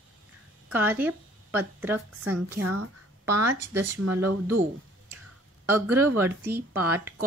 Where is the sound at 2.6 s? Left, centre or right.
Right.